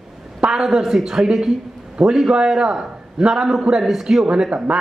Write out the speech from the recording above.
पारदर्शी छैन कि भोलि गएर नराम्रो कुरा निस्कियो भने त।